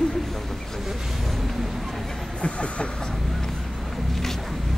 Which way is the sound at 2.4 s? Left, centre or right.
Left.